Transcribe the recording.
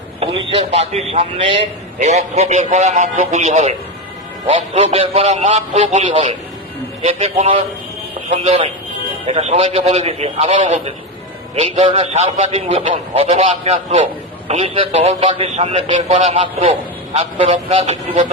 পুলিশের পার্টির সামনে এই অস্ত্র বের করা মাত্র গুলি হবে, অস্ত্র বের করা মাত্র গুলি হবে, এতে কোনো সন্দেহ নাই। এটা সবাইকে বলে দিচ্ছি, আবারও বলতেছি, এই ধরনের sharp cutting weapon অথবা আগ্নেয়াস্ত্র পুলিশের টহল পার্টির সামনে বের করা মাত্র আত্মরক্ষা, ব্যক্তিগত।